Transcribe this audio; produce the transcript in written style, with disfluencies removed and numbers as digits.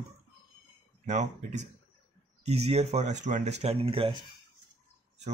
Now it is easier for us to understand and grasp. So